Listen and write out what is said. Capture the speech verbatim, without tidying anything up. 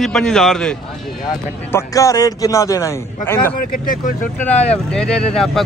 पंज हज़ार दे। पक्का रेट कितना देना है? पक्का कितने कोई सुटना दे दे दे।